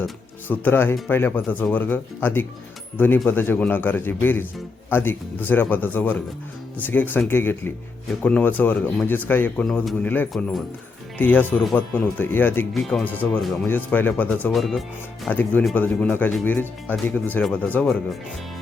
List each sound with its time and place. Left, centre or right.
0.4 s speech: centre